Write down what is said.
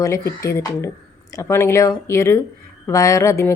പോലെ ഫിറ്റ് ചെയ്തിട്ടുണ്ട്. അപ്പോൾ ആണെങ്കിലോ ഈ ഒരു വയറ് അതിമ.